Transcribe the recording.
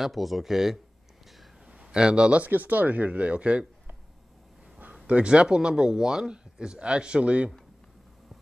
Examples, okay? And let's get started here today, okay? The example number one is actually